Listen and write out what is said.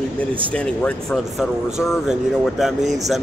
Mint is standing right in front of the Federal Reserve, and you know what that means? That